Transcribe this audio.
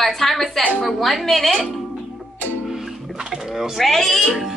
Our timer set for 1 minute. Ready?